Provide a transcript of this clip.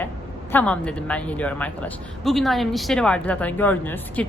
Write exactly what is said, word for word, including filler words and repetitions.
Tamam dedim, ben geliyorum arkadaş. Bugün annemin işleri vardı zaten, gördünüz. Kir.